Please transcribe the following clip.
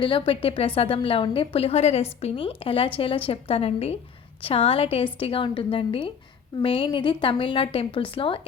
గుడిలో పెట్టే ప్రసాదంలా ఉండే పులిహోర రెసిపీని ఎలా చేయాలో చెప్తానండి. చాలా టేస్టీగా ఉంటుందండి. మెయిన్ ఇది తమిళనాడు టెంపుల్స్లో.